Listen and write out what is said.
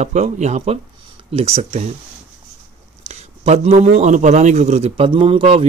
आपको यहाँ पर लिख सकते हैं। పద్మము అను పదానికి వికృతి. పద్మము का.